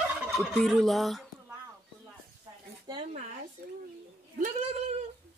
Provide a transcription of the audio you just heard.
O peru lá. Até mais.